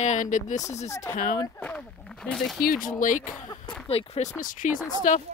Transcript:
And this is his town. There's a huge lake, like Christmas trees and stuff.